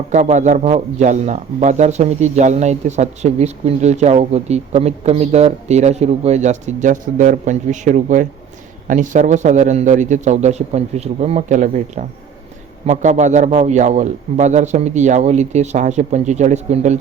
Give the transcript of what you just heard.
मका बाजारभाव जालना. बाजार समिती जालना येथे 720 क्विंटलची आवक होती. कमीत कमी दर 1300 रुपये, जास्तीत जास्त दर 2500 रुपये आणि सर्वसाधारण दर इथे 1425 रुपये मक्याला भेटला. मका बाजारभाव यावल. बाजार समिती यावल इथे 645 क्विंटल.